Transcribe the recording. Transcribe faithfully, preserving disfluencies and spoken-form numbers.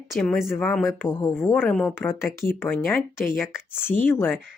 Ми з вами поговоримо про такі поняття, як ціле.